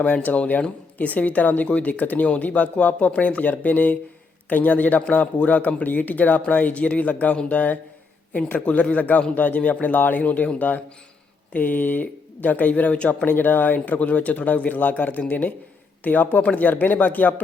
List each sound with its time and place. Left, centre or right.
0.0 s speech: left
13.2 s speech: left